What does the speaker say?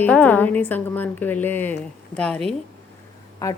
త్రివేణి సంగమానికి వెళ్ళే దారి.